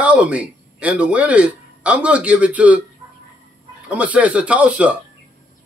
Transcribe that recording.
Calormene. And the winner is, I'm going to give it to, I'm going to say it's a toss-up.